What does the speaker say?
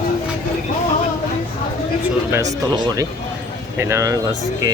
প্রচুর ব্যস্ত নগরী এই নারায়ণগঞ্জকে।